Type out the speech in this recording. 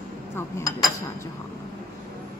照片有留下就好了。